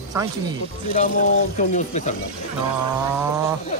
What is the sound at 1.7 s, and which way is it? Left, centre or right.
Speech, centre.